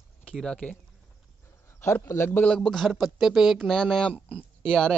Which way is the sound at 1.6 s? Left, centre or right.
Left.